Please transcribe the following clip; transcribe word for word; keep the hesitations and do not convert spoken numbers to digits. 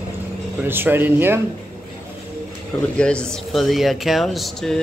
Put it straight in here. Probably goes for the uh, cows to.